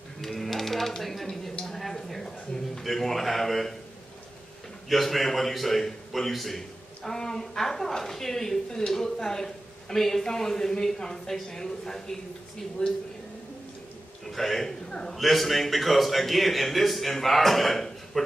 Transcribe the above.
That's what I was thinking, maybe he didn't want to have his hair cut. Didn't want to have it. Yes, ma'am, what do you say? What do you see? I thought curious too. It looks like, I mean, if someone's in mid-conversation, it looks like he's listening. Okay. Listening, because again, in this environment,